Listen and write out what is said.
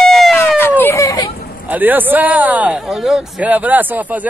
Aliança! Aliança! Aquele abraço, rapaziada.